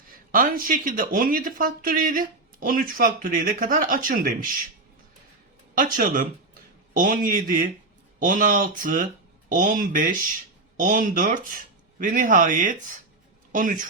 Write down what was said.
Aynı şekilde 17 faktöriyeli 13 faktöriyele kadar açın demiş. Açalım. 17, 16, 15, 14 ve nihayet 13.